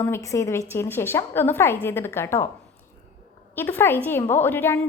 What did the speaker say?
ഒന്ന് മിക്സ് ചെയ്ത് വെച്ചതിന് ശേഷം ഇതൊന്ന് ഫ്രൈ ചെയ്തെടുക്കുക കേട്ടോ. ഇത് ഫ്രൈ ചെയ്യുമ്പോൾ ഒരു 2